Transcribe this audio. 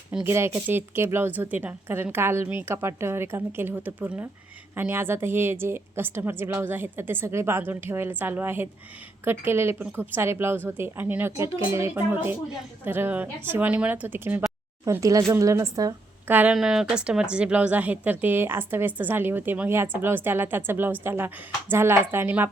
आणि गिरायकाचे इतके ब्लाऊज होते ना, कारण काल मी कपाट रिकामे केलं होतं पूर्ण आणि आज आता हे जे कस्टमरचे ब्लाऊज आहेत तर ते सगळे बांधून ठेवायला चालू आहेत. कट केलेले पण खूप सारे ब्लाऊज होते आणि न कट केलेले पण होते. तर शिवानी म्हणत होती की मी, पण तिला जमलं नसतं, कारण कस्टमरचे जे ब्लाऊज आहेत तर ते अस्ताव्यस्त झाले होते. मग ह्याचं ब्लाऊज त्याला, त्याचं ब्लाऊज त्याला झाला असता आणि माप.